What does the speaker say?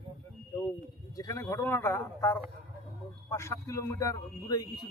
এবং যেখানে ঘটনাটা তার 5-7 কিলোমিটার দূরেই কিছু।